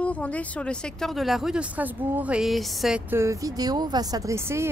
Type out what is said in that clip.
On est sur le secteur de la rue de Strasbourg et cette vidéo va s'adresser